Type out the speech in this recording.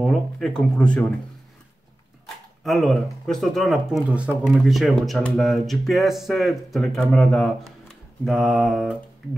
Volo e conclusioni. Allora, questo drone appunto, come dicevo, c'ha il GPS, telecamera da